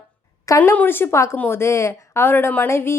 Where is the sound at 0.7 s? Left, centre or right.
Left.